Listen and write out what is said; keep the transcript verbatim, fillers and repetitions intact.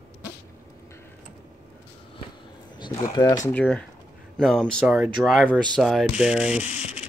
This is the passenger. No, I'm sorry, driver's side bearing.